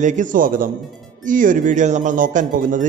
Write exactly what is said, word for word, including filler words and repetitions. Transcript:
ലേക്ക് സ്വാഗതം. ഈ ഒരു വീഡിയോയിൽ നമ്മൾ നോക്കാൻ പോകുന്നത്